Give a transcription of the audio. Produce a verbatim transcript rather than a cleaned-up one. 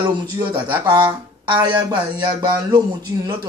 Lóhun tí yóò tàtà pa ayagba ìyagba lóhun tí ń lọ́tọ̀.